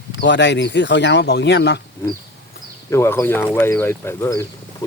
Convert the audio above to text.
พอได้นี่คือเขายังมาบอกเงี้ยนเนาะ เรียกว่าเขายางไว้ไว้ไปเลยผู้